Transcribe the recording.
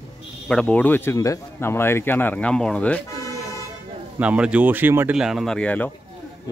ഇവിടെ ബോർഡ് വെച്ചിട്ടുണ്ട്. നമ്മളായിരിക്കാണ് ഇറങ്ങാൻ പോണത്. നമ്മൾ ജോഷിമഠിലാണെന്നറിയാലോ.